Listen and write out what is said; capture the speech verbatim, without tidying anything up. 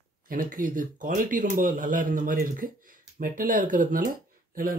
எனக்கு இது குவாலிட்டி ரொம்ப நல்லா இருந்த மாதிரி இருக்குது. மெட்டலாக இருக்கிறதுனால நல்லா.